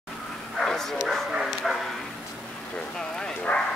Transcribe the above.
That's it. Good. Hi.